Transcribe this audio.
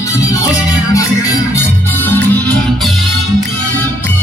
(no speech)